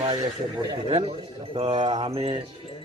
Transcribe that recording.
সবাই এসে ভোট দিবেন। তো আমি।